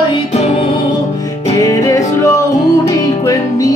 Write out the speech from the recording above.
Y tú eres lo único en mi